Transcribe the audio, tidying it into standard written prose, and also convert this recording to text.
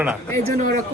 না। এই জন্য ওরা।